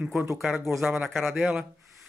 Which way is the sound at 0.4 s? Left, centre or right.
Centre.